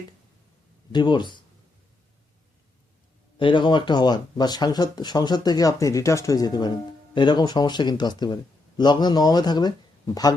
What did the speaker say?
Divorce এইরকম একটা হওয়ার, বা সংসার থেকে আপনি ডিটাচড হয়ে যেতে পারেন, এরকম সমস্যা কিন্তু আসতে পারে। লগ্ন নবমে থাকলে ভাগ্য।